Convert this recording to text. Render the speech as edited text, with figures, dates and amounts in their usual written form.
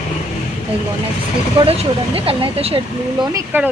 ఇదిగో నెక్స్ట్ ఇది కూడా చూడండి, కల్నేత షేడ్ బ్లూలోని ఇక్కడ.